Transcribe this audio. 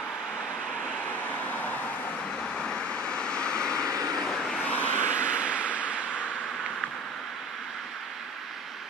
(no speech)